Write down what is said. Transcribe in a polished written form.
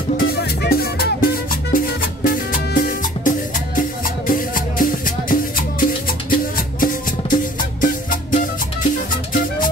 (no speech)